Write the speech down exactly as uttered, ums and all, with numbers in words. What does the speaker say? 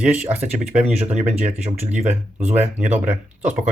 Zjeść, a chcecie być pewni, że to nie będzie jakieś obrzydliwe, złe, niedobre, to spokojnie.